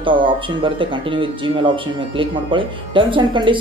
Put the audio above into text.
Option ಬರುತ್ತೆ. Continue with Gmail option ಮೇಲೆ click ಮಾಡ್ಕೊಳ್ಳಿ. Terms and condition.